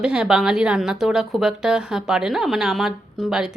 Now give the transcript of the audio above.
হ্যাঁ, বাঙালি রান্না তো ওরা খুব একটা পারে না, মানে আমার বাড়িতে।